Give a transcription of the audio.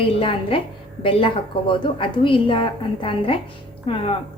ಇಲ್ಲ ಅಂದರೆ ಬೆಲ್ಲ ಹಾಕ್ಕೋಬೋದು. ಅದು ಇಲ್ಲ ಅಂತ ಅಂದರೆ.